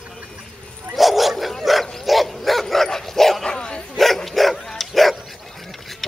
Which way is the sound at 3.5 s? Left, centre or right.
Left.